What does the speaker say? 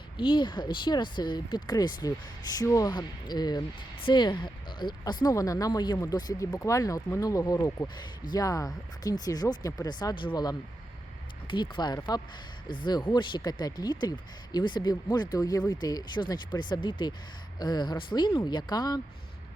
І ще раз підкреслюю, що це основано на моєму досвіді. Буквально от минулого року я в кінці жовтня пересаджувала Quick Fire Fab з горщика 5 літрів, і ви собі можете уявити, що значить пересадити рослину, яка